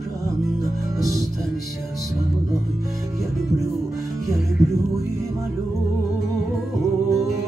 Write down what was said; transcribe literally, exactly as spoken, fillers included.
Жанна, останься со мной. Я люблю, я люблю и молю.